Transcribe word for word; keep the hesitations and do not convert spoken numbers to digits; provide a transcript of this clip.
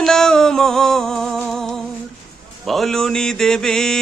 না মোর, বলনি দেবে।